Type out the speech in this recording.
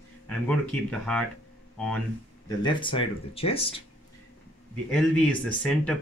And I'm going to keep the heart on the left side of the chest. The LV is the center